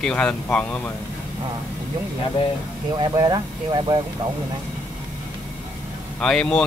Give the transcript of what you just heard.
Keo hai thành phần mà. À, cũng giống gì AB, keo AB đó, keo AB cũng trộn rồi nè. Em mua.